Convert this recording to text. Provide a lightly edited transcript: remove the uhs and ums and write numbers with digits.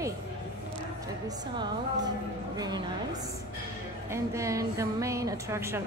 Check this out, really nice. And then the main attraction